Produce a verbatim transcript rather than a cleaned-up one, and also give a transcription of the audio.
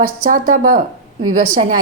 പശ്ചാത്താപ വിവശനായി.